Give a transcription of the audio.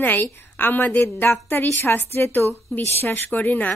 নাই, আমাদের ডাক্তারি শাস্ত্রে তো বিশ্বাস করে না।